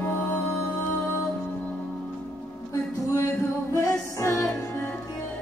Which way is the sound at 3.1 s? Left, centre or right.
Left.